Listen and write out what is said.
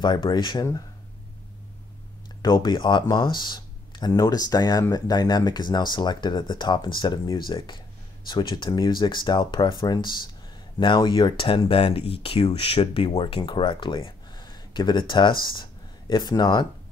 Vibration, Dolby Atmos, and notice dynamic is now selected at the top instead of music. Switch it to music, style preference. Now your 10-band EQ should be working correctly. Give it a test. If not,